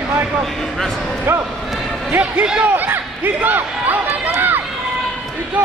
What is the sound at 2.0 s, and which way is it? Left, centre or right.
Speech, right.